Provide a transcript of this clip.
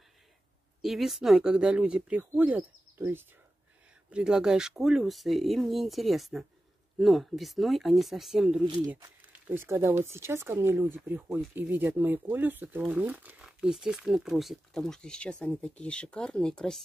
И весной, когда люди приходят, то есть предлагаешь колеусы, им неинтересно. Но весной они совсем другие. То есть, когда вот сейчас ко мне люди приходят и видят мои колеусы, то они, естественно, просят, потому что сейчас они такие шикарные, красивые.